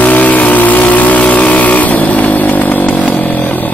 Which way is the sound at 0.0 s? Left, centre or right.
Left.